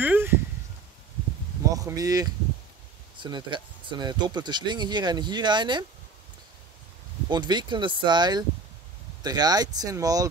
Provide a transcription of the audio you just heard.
Machen wir so eine doppelte Schlinge, hier eine, hier eine. Und wickeln das Seil 13 Mal.